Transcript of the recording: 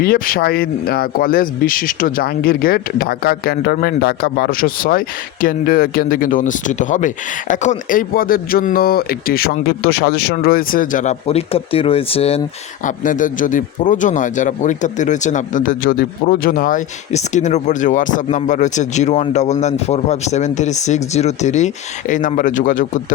BAF Shaheen college, বিশিষ্ট Jahangir gate, Dhaka cantonment, Dhaka 1206 কেন্দ্রে কিন্তু অনুষ্ঠিত হবে। এখন এই পদের জন্য একটি সংক্ষিপ্ত সাজেশন রয়েছে। যারা পরীক্ষার্থী রয়েছেন, আপনাদের যদি প্রয়োজন হয়, যারা পরীক্ষার্থী রয়েছেন, আপনাদের যদি প্রয়োজন হয়, স্ক্রিনের উপর যে হোয়াটসঅ্যাপ নাম্বার রয়েছে 01994573603, এই নাম্বারে যোগাযোগ করতে।